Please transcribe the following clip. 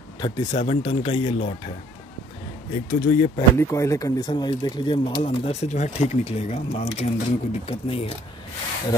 37 ton का ये lot है। एक तो जो ये पहली कॉइल है, कंडीशन वाइज देख लीजिए, माल अंदर से जो है ठीक निकलेगा, माल के अंदर में कोई दिक्कत नहीं है।